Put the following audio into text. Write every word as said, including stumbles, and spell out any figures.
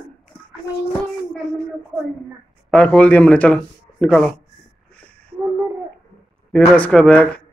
नहीं अंदर मैंने खोलना। आ खोल दिया मैंने, चलो निकालो। ये रहा इसका बैग।